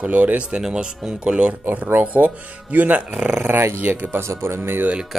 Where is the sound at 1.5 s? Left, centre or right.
Right.